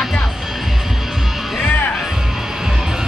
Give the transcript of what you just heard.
Out. Yeah.